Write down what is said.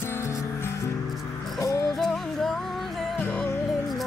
All those lonely, lonely.